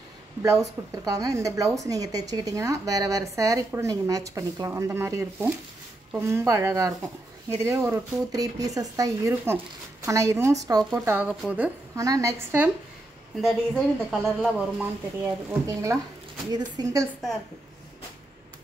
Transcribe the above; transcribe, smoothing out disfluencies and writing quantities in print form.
Blouse கொடுத்துருக்காங்க. இந்த blouse நீங்கள் தைச்சிக்கிட்டிங்கன்னா வேறு வேறு சேரீ கூட நீங்கள் மேட்ச் பண்ணிக்கலாம். அந்த மாதிரி இருக்கும். ரொம்ப அழகாக இருக்கும். இதுலேயே ஒரு 2-3 பீசஸ் தான் இருக்கும். ஆனால் இதுவும் ஸ்டாக் அவுட் ஆக போகுது. ஆனால் நெக்ஸ்ட் டைம் இந்த டிசைன் இந்த கலர்லாம் வருமானு தெரியாது. ஓகேங்களா? இது சிங்கிள்ஸ் தான் இருக்குது.